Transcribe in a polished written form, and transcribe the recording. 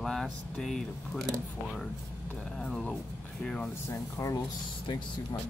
Last day to put in for the antelope here on the San Carlos. Thanks to my